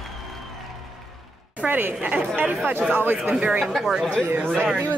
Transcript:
Freddie, Eddie Futch has always been very important to you. He